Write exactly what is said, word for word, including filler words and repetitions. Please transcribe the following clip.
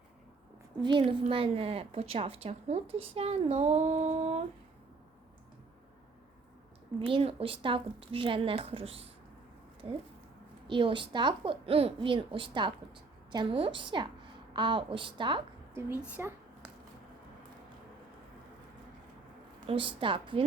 Він в мене почав тягнутися, но він ось так от вже не хрустив. І ось так, от, ну, він ось так от тягнувся, а ось так, дивіться, ось так він.